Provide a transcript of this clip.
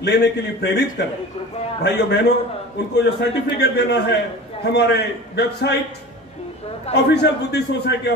लेने के लिए प्रेरित करें। भाइयों बहनों, उनको जो सर्टिफिकेट देना है, हमारे website official Buddhist society.